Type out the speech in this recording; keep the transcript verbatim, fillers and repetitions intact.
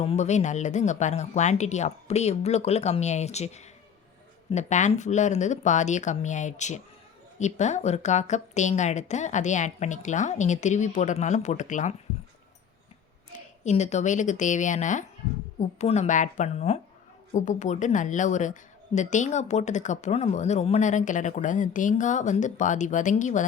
ரொம்பவே நல்லது. இங்கே பாருங்கள், குவான்டிட்டி அப்படியே எவ்வளோக்குள்ளே கம்மியாயிடுச்சு. இந்த பேன் ஃபுல்லாக இருந்தது பாதியே கம்மியாயிடுச்சு. இப்போ ஒரு கா கப் தேங்காய் எடுத்து அதையும் ஆட் பண்ணிக்கலாம். நீங்கள் திருவி போடுறதுனாலும் போட்டுக்கலாம். இந்த துவையலுக்கு தேவையான உப்பும் நம்ம ஆட் பண்ணணும். உப்பு போட்டு நல்லா ஒரு இந்த தேங்காய் போட்டதுக்கப்புறம் நம்ம வந்து ரொம்ப நேரம் கிளறக்கூடாது. இந்த தேங்காய் வந்து பாதி வதங்கி வதங்க.